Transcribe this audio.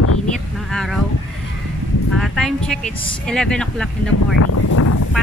Init ng araw. Time check, it's 11 o'clock in the morning.